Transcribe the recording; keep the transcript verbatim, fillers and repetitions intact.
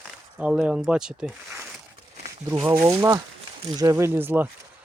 Але, он, бачите, друга волна вже вилізла.